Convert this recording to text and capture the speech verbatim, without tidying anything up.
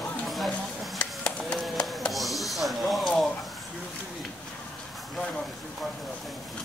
えー、今日の昼過ぎぐらいまで心配してた天気。